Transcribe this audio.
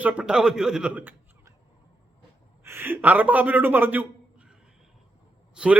രക്ഷപ്പെട്ടാൽ മതി. അർബാബിനോട് പറഞ്ഞു.